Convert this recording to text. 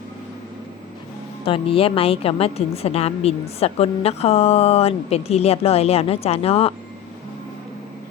ตอนนี้ยายไหมก็มาถึงสนามบินสกลนครเป็นที่เรียบร้อยแล้วเนาะจ้าเนาะ